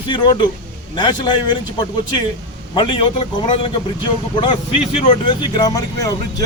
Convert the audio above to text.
Road national highway నుంచి పట్టుకొచ్చి మళ్ళీ యువతల కొమరాజులంక బ్రిడ్జి వరకు కూడా సీసీ రోడ్డు వేసి గ్రామానికి మేము అభివృద్ధి.